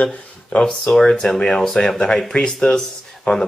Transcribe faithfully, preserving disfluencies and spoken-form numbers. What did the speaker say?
of Swords, and we also have the High Priestess on the